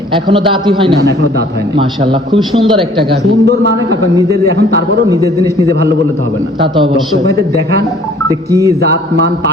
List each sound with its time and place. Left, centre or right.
0.3 s a man's voice: centre
3.4 s a man's voice: right
6.6 s a man's voice: centre
8.3 s speech: centre